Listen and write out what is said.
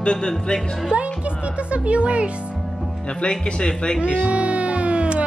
Doon, flying kiss. Flying kiss dito sa viewers. Yeah, flying kiss eh, flying kiss.